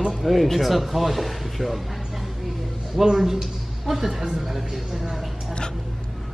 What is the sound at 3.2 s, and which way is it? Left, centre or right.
A woman's voice, centre.